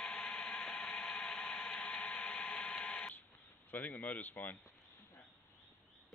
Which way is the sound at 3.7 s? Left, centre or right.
Left.